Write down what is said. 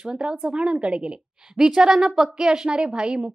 यशवंतराव चव्हाणांकडे गेले. विचारांना पक्के असणारे भाई.